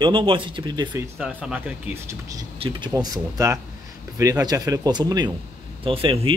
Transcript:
Eu não gosto desse tipo de defeito, tá? Essa máquina aqui, esse tipo de consumo, tá? Preferia que ela tivesse feito consumo nenhum. Então sem